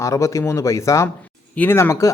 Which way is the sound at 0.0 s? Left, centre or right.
Left.